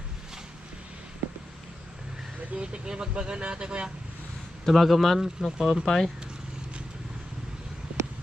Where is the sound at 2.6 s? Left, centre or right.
Centre.